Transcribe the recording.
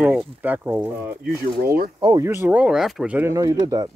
Back roll. Use your roller. Oh, use the roller afterwards. I didn't know you did that.